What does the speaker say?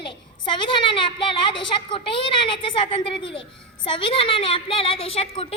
संविधानाने आपल्याला देशात कुठेही राहण्याचे स्वातंत्र्य दिले. संविधानाने आपल्याला देशात कुठे.